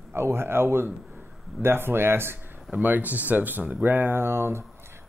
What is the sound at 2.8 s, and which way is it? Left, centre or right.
Speech, right.